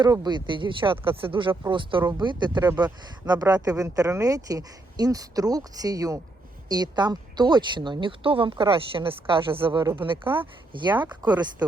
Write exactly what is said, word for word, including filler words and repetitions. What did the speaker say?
Робити, дівчатка, це дуже просто робити. Треба набрати в інтернеті інструкцію, і там точно ніхто вам краще не скаже за виробника, як користуватися.